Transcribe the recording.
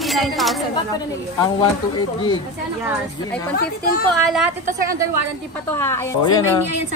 9,000 na lang po yun. Ang 128 gig. Yeah. iPhone 15 po, lahat. Ito sir, under warranty pa to ha. Ayan, Oh, yan, ah. Ayan.